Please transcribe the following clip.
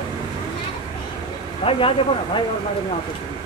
भाई यहाँ देखो ना भाई और मैडम यहाँ पे।